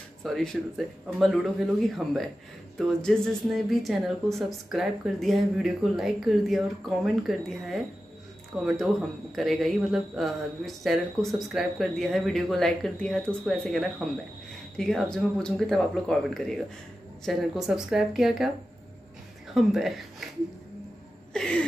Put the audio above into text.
Sorry शुरू से, अम्मा लूडो खेलोगी हम बे। तो जिस जिसने भी चैनल को सब्सक्राइब कर दिया है, वीडियो को लाइक कर दिया और कमेंट कर दिया है, कमेंट तो वो हम करेगा ही, मतलब चैनल को सब्सक्राइब कर दिया है, वीडियो को लाइक कर दिया है, तो उसको ऐसे कहना है हम बे, ठीक है। अब जब मैं पूछूंगी तब आप लोग कमेंट करिएगा, चैनल को सब्सक्राइब किया क्या, हम बे।